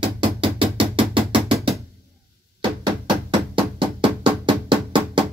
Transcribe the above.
(no speech)